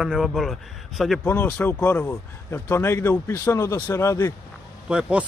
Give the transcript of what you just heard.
Obale. Sad je ponovo sve u korovu. Je li to negde upisano da se radi? To je